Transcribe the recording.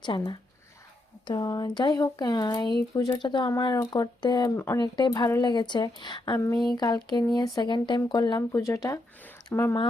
চানা। তো যাই হোক, এই পুজোটা তো আমার করতে অনেকটাই ভালো লেগেছে। আমি কালকে নিয়ে সেকেন্ড টাইম করলাম পুজোটা। আমার মা।